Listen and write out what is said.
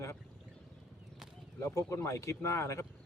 นะครับ แล้วพบกันใหม่คลิปหน้านะครับ